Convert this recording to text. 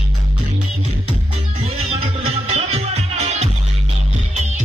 Goyang bareng bersama gabungan.